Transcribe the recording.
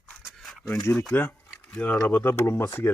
Öncelikle bir arabada bulunması gerekiyor.